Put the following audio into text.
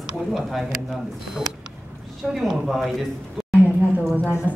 こういうのが大変なんですけど、車両の場合ですと。はい、ありがとうございます。